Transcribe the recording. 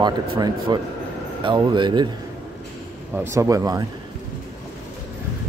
Market Frankford elevated subway line.